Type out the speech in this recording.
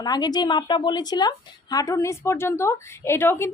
আগে যে মাপটা বলেছিলাম হাঁটুর নিচ পর্যন্ত, এটাও কিন্তু।